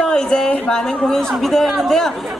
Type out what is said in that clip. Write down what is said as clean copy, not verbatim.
이제 많은 공연 준비되어 있는데요.